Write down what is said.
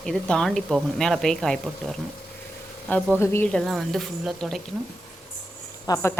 இது தாண்டி போகணும், மேலே போய் காய போட்டு வரணும். அது போக வீடெல்லாம் வந்து ஃபுல்லாக துடைக்கணும். பாப்பா.